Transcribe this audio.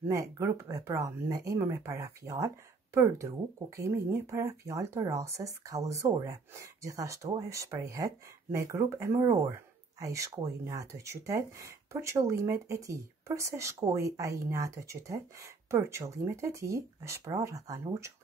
Me grup, pra me emër me parafjalë, për dru, ku kemi një parafjalë të rasës kallëzore. Gjithashtu ai shprehet me grup emëror. Ai shkoi në atë qytet për qëllimet e tij. Përse shkoi ai në atë qytet? Për qëllimet e tij, është pra rrethanor.